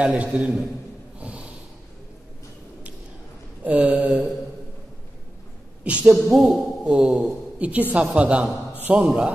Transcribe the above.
Yerleştirilmedi. İşte bu iki safhadan sonra.